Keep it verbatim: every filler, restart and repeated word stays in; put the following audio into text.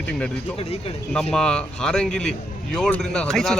Meeting ನಡೆದಿತ್ತು. ನಮ್ಮ ಹಾರಂಗಿಲಿ ಏಳರಿಂದ ಹದಿನಾಲ್ಕು.